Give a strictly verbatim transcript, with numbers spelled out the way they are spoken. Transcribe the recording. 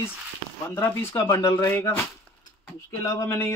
पंद्रह पीस का बंडल रहेगा। उसके अलावा मैंने ये।